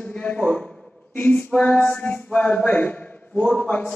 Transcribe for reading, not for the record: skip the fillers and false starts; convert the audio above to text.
Therefore T square C square by 4 pi.